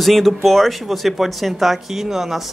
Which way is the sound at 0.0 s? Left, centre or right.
Centre.